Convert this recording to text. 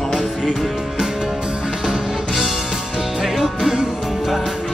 Of you. The pale blue.